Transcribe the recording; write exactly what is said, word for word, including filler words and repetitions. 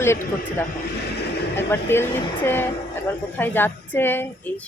Late করছে দেখো, একবার তেল দিচ্ছে, একবার কোথায় যাচ্ছে, এই।